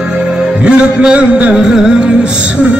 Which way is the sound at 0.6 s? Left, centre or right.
Centre.